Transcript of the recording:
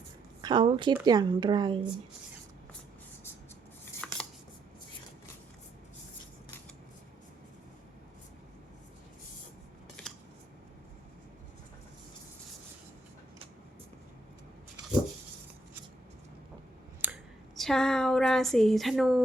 เขาคิดอย่างไร ชาวราศีธนู